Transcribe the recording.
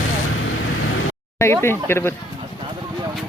ಆಗೈತಿ ಕರಿ ಬರ್ರಿ.